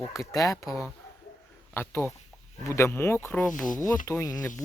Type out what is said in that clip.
Поки тепло, а то буде мокро, болото і не буде.